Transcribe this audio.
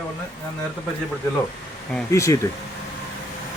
ഒന്ന് ഞാൻ നേരത്തെ പരിചയപ്പെടുത്തിയല്ലോ ഈ ഷീറ്റ്.